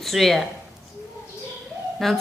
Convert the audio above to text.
Suya.